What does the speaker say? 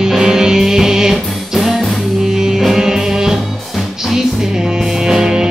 Just here, she said.